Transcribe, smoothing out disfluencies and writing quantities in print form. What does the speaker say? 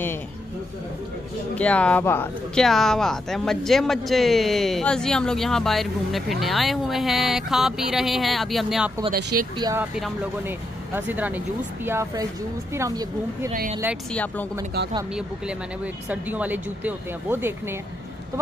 क्या बात, क्या बात है, मज़े मज़े। बस जी हम लोग यहाँ बाहर घूमने फिरने आए हुए हैं, खा पी रहे हैं। अभी हमने आपको बताया शेक पिया, फिर हम लोगों ने सिदरा ने जूस पिया, फ्रेश जूस, फिर हम ये घूम फिर रहे हैं। Let's see, आप लोगों को मैंने कहा था अम्मी अब्बू के लिए मैंने वो एक सर्दियों वाले जूते होते हैं वो देखने हैं। तो।